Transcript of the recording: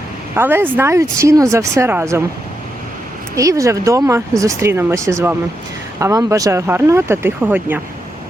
Але знаю ціну за все разом. І вже вдома зустрінемося з вами. А вам бажаю гарного та тихого дня.